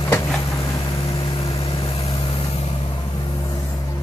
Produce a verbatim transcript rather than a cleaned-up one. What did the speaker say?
(no speech)